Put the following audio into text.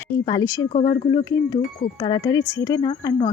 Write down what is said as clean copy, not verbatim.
এই বালিশের কভারগুলো কিন্তু খুব তাড়াতাড়ি ছেড়ে না আর।